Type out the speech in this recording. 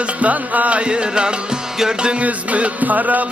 Kızdan ayıran gördünüz mü para?